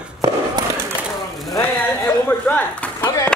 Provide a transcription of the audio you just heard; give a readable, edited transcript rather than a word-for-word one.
Hey, one more try. Okay.